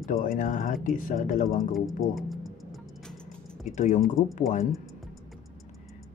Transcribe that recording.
Ito ay nahahati sa dalawang grupo. Ito yung group 1.